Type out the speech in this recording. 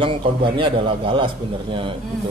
Korbannya adalah Gala sebenarnya gitu.